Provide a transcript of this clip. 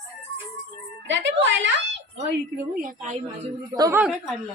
जाते पोहायला. इकडे बघ, या काही माझ्या तो बघ.